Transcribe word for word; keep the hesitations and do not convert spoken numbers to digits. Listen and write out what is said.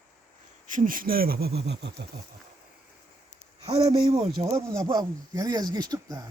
Şimdi şunlara bak bak bak bak bak bak bak. Hala meyve olacak. Ola bunlar bu yarı yaz geçtik daha.